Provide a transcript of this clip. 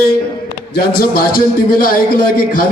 ज्यांचं भाषण टीव्हीला ऐकलं की खाली.